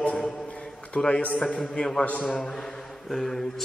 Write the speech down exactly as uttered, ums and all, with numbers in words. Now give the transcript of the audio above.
Która jest takim dniem właśnie.